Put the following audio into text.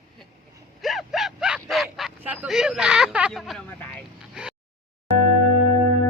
Hindi, sa totoo lang, yung namatay.